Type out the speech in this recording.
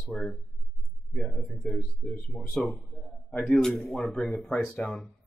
Where, yeah, I think there's more. So ideally, we want to bring the price down.